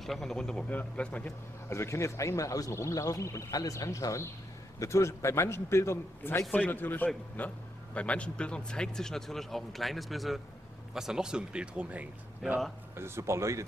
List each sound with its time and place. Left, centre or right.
0.0 s a man's voice: centre
1.7 s a man's voice: left
6.5 s a man's voice: left; by 12.5 s centre
12.9 s speech: right